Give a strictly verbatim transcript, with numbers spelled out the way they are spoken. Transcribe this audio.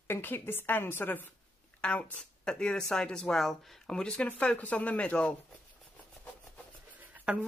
And keep this end sort of out at the other side as well. And we're just gonna focus on the middle. And